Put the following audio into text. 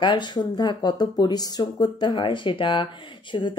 সকাল সন্ধ্যা কত পরিশ্রম করতে হয় সেটা শুধু।